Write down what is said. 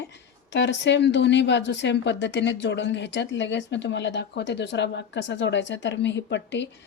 तर सेम दोन्ही बाजू सेम पद्धतीने जोडून घ्यायच्यात. लगेच मी तुम्हाला दाखवते दुसरा भाग कसा जोडायचा. तर मी ही पट्टी.